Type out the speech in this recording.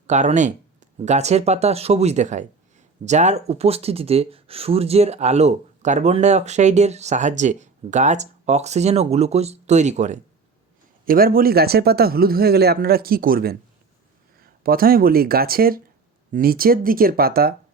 কারণে গাছের পাতা সবুজ দেখায়, যার উপস্থিতিতে সূর্যের আলো কার্বন ডাইঅক্সাইডের সাহায্যে গাছ অক্সিজেন ও গ্লুকোজ তৈরি করে। এবার বলি গাছের পাতা হলুদ হয়ে গেলে আপনারা কি করবেন। প্রথমে বলি, গাছের নিচের দিকের পাতা।